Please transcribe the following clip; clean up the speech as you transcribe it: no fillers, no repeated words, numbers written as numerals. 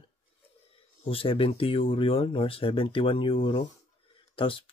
So, 70 euro yun or 71 euro. Tapos,